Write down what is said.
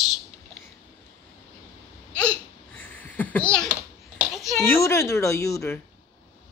U를 눌러, U를.